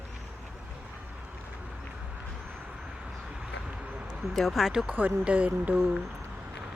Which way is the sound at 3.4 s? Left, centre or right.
Centre.